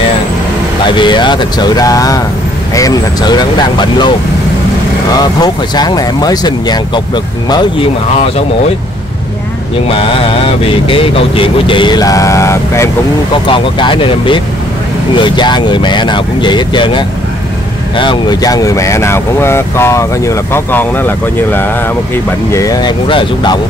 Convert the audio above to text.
Tại vì thật sự ra em thật sự ra cũng đang bệnh luôn. Thuốc hồi sáng này em mới xin nhàn cục được mớ viên mà ho sổ mũi. Nhưng mà vì cái câu chuyện của chị là em cũng có con có cái nên em biết người cha người mẹ nào cũng vậy hết trơn á. Thấy không? Người cha người mẹ nào cũng coi như là có con đó là coi như là khi bệnh vậy em cũng rất là xúc động.